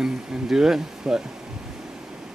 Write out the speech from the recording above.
And do it, but.